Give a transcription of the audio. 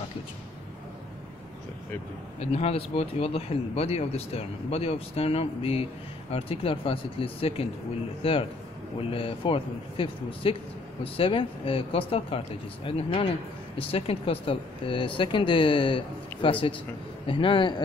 Cartilage. ابدي. عندنا هذا spot يوضح ال body of the sternum. ال body of sternum ب articular facet لل second وال third وال fourth وال fifth وال sixth وال seventh costal cartilages. عندنا هنا ال second costal second facet هنا.